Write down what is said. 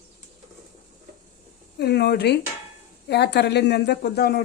ಇಲ್ಲಿ ನೋಡ್ರಿ, ಯಾವ ಥರಲಿಂದ ಕುದ್ದಾವ.